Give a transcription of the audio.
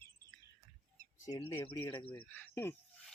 Cell எப்படி கிடக்குது.